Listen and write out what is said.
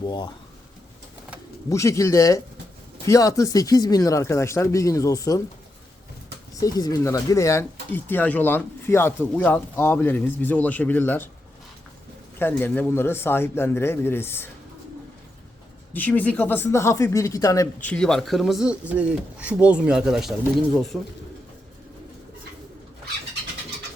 Boğa. Bu şekilde fiyatı 8000 lira arkadaşlar, bilginiz olsun. 8000 lira dileyen, ihtiyacı olan, fiyatı uyan abilerimiz bize ulaşabilirler. Kendilerine bunları sahiplendirebiliriz. Dişimizin kafasında hafif bir iki tane çili var. Kırmızı kuşu bozmuyor arkadaşlar. Bilginiz olsun.